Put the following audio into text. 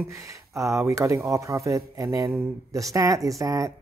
Regarding all profit, and then the stat is that.